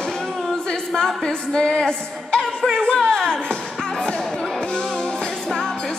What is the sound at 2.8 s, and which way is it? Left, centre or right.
Music, centre.